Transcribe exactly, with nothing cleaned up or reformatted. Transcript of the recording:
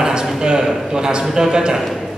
Transmitter ตัว transmitter ก็จะ